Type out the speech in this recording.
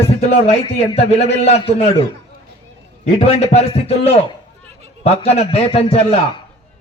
పరిస్థితుల్లో రైతు ఎంత విలవిల్లాడుతున్నాడు. ఇటువంటి పరిస్థితుల్లో పక్కన బేతంచెర్ల.